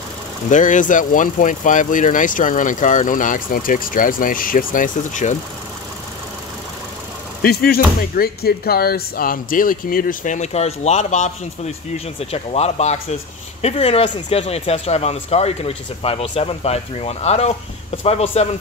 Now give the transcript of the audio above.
There is that 1.5 liter, nice strong running car, no knocks, no ticks, drives nice, shifts nice as it should. These Fusions make great kid cars, daily commuters, family cars, a lot of options for these Fusions. They check a lot of boxes. If you're interested in scheduling a test drive on this car, you can reach us at 507-531-AUTO. That's 507.